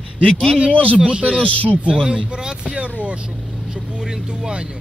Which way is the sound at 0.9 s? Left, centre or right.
Right.